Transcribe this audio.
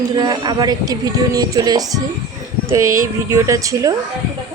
বন্ধুরা, আবার একটি ভিডিও নিয়ে চলে এসেছি। তো এই ভিডিওটা ছিল।